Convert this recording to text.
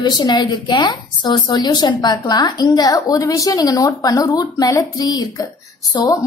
Division எழுதியிருக்கேன். So solution பார்க்கலாம். இங்க ஒரு விஷயம் நீங்க நோட் பண்ணும், ரூட் மேல 3 இருக்கு. ஸோ